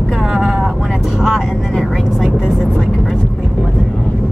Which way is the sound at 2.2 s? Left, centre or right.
Centre.